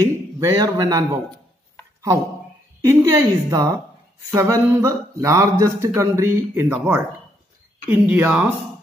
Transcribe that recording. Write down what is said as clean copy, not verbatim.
Where, when and how. India is the seventh largest country in the world. India's